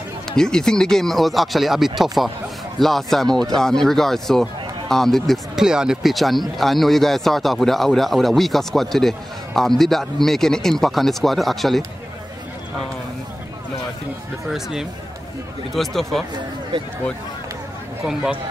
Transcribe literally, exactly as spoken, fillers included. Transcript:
You, you think the game was actually a bit tougher last time out um, in regards to um, the, the player on the pitch, and I know you guys start off with a, with a, with a weaker squad today. Um, did that make any impact on the squad actually? Um, no, I think the first game it was tougher, but we come back.